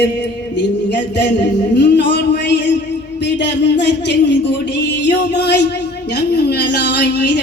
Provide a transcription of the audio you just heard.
നിങ്ങൾ തന്നോർമ്മയിൽ വിടർന്ന ചെങ്കൊടിയുമായി ഞങ്ങളായിരം.